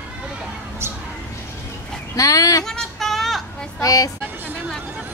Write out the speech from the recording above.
Nah. Ngono tok. Wes.